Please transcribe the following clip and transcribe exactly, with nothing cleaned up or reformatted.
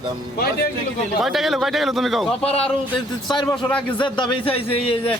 কয়টা গেল, কয়টা গেল তুমি কও? কপার আরো চার বছর আগে জেদ্দা বেঁচে আইছে, এই যে।